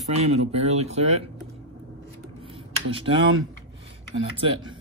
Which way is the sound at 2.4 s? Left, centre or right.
Right.